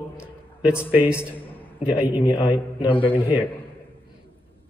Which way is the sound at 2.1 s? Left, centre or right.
Centre.